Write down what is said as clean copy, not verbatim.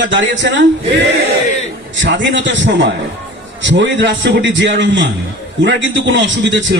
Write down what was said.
দাঁড়িয়েছে না? স্বাধীনতার সময় শহীদ রাষ্ট্রপতি জিয়াউর রহমান, উনার কিন্তু কোনো অসুবিধা ছিল।